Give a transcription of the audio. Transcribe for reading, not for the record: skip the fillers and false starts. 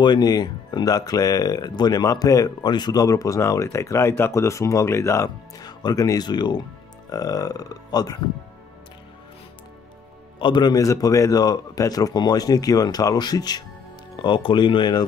Dakle, dvojne mape, oni su dobro poznavali taj kraj, tako da su mogli da organizuju odbranu. Odbranom je zapovedao Petrov pomoćnik Ivan Čalušić, okolinu je